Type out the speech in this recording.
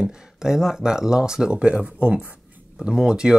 They lack that last little bit of oomph, but the more